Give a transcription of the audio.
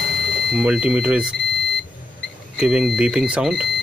Multimeter is giving beeping sound.